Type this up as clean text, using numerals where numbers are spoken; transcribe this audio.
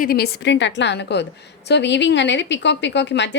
ఇది మిస్ప్రింట్ అట్లా అనుకోదు. So weaving అనేది పికాక్ మధ్య.